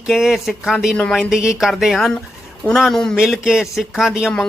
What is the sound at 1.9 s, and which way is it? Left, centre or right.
Speech, centre.